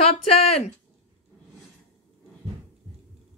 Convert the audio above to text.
Top 10!